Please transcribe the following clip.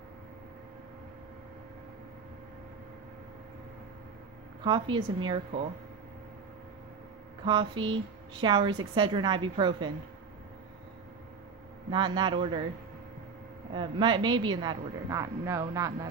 Coffee is a miracle. Coffee, showers, Excedrin, ibuprofen. Not in that order. Maybe in that order. Not in that.